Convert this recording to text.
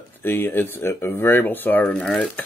It's a variable soldering iron. It